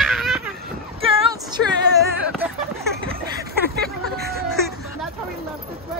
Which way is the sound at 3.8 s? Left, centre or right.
Right.